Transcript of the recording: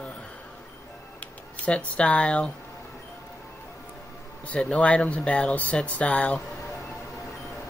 Set style. Set no items in battle. Set style.